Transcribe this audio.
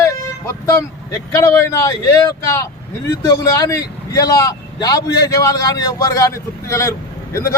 మొత్తం ఎక్కడ పోయినా ఏ ఒక్క నిరుద్యోగులు కానీ ఇలా జాబు చేసే వాళ్ళు కానీ ఎవ్వరు కానీ తృప్తిగా లేరు. ఎందుకంటే.